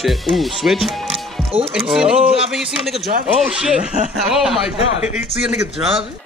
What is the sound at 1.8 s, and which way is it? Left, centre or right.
Speech, centre.